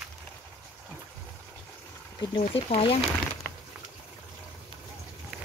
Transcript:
ไปดูสิพอยัง